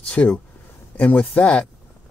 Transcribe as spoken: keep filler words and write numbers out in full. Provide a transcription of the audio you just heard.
two. And with that,